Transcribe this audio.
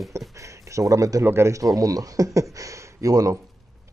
Que seguramente es lo que haréis todo el mundo. Y bueno.